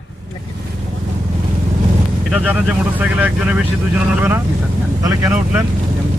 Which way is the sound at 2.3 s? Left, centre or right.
Centre.